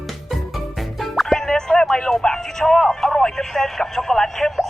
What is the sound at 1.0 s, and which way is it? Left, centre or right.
Music, centre.